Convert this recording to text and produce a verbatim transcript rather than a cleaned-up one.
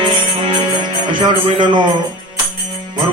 અષાઢ મહિનાનો.